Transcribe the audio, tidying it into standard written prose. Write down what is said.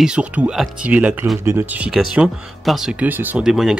Et surtout, activez la cloche de notification parce que ce sont des moyens